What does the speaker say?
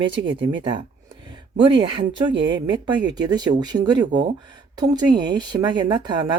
심해지게 됩니다. 머리 한쪽에 맥박이 뛰듯이 욱신거리고 통증이 심하게 나타나.